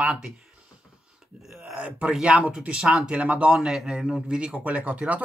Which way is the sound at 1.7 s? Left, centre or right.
Right.